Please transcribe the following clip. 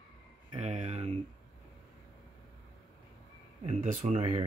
And this one right here.